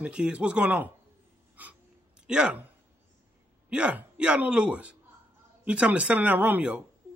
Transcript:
The kids, what's going on? Yeah, I know Lewis. You tell me the 79 Romeo.